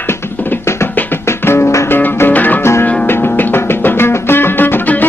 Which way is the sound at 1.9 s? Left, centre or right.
Left.